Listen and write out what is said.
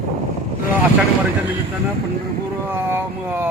आषाढी वारीच्या निमित्तानं पंढरपूर.